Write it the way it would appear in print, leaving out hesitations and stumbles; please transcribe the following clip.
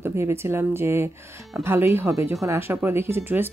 তো ভেবেছিলাম যে ভালোই হবে, যখন আসার পর দেখেছি ড্রেস।